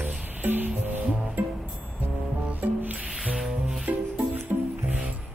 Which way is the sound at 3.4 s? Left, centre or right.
Centre.